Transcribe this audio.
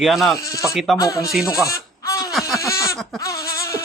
Sige, anak, ipakita mo kung sino ka.